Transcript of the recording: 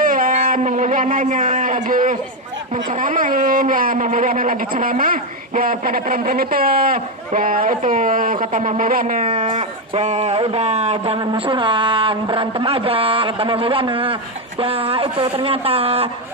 Ya, Mang Mulyananya lagi menceramahin ya, Mang Mulyana lagi ceramah ya pada perempuan itu ya. Itu kata Mang Mulyana, ya udah jangan musuhan, berantem aja kata Mang Mulyana. Ya itu ternyata.